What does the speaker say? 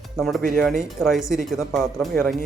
നമ്മുടെ ബിരിയാണി റൈസ് ഇരിക്കുന്ന പാത്രം ഇറങ്ങി.